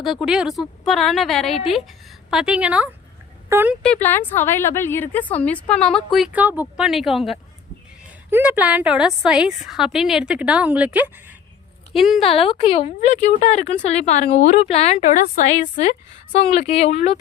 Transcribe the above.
ஆகக்கூடிய ஒரு சூப்பரான வெரைட்டி. பார்த்தீங்கன்னா 20 பிளான்ட்ஸ் அவைலபிள் இருக்குது. ஸோ மிஸ் பண்ணாமல் குயிக்காக புக் பண்ணிக்கோங்க. இந்த பிளான்ட்டோட சைஸ் அப்படின்னு எடுத்துக்கிட்டால் உங்களுக்கு இந்த அளவுக்கு எவ்வளோ க்யூட்டாக இருக்குன்னு சொல்லி பாருங்கள். ஒரு பிளான்ட்டோட சைஸு. ஸோ உங்களுக்கு எவ்வளோ